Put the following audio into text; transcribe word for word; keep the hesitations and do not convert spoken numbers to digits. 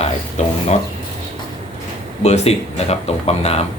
ตรงน็อต เบอร์สิบนะครับ ตรงปั๊มน้ำ